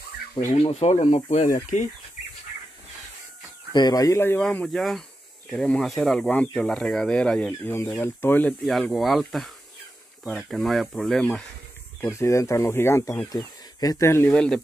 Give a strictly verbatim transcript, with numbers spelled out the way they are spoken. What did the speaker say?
Pues uno solo no puede aquí. Pero ahí la llevamos ya. Queremos hacer algo amplio, la regadera y, el, y donde va el toilet, y algo alta para que no haya problemas por si entran los gigantes. Aunque este es el nivel de